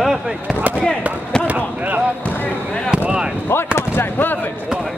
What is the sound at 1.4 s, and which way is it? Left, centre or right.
Speech, right.